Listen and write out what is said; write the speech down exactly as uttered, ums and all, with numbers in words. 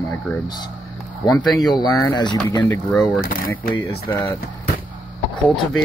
Microbes. One thing you'll learn as you begin to grow organically is that cultivating